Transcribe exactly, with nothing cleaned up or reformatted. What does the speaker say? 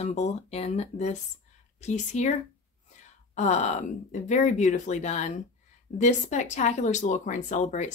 Symbol in this piece here. Um, very beautifully done. This spectacular solicorn celebrates